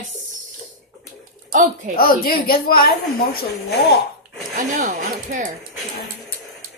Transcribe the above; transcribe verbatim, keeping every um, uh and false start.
Okay. Oh, dude, guess what? I have a martial law. I know. I don't care.